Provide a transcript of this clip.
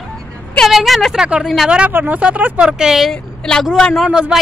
Que venga nuestra coordinadora por nosotros porque la grúa no nos va a